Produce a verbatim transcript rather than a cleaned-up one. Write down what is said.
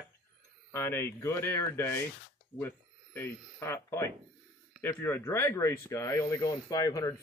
On a good air day with a hot pipe. If you're a drag race guy, only going five hundred.